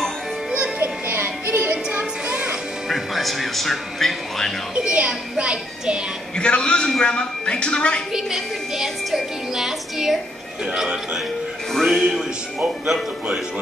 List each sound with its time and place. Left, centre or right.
0.7 s music: right
1.6 s music: right
2.9 s a woman's voice: centre
4.7 s speech: right
6.3 s a man's voice: centre
8.1 s a woman's voice: centre
11.7 s a woman's voice: centre